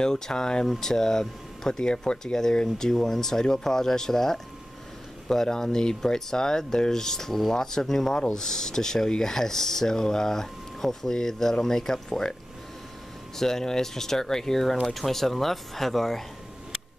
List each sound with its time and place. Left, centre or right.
0.0 s speech: left
13.4 s speech: centre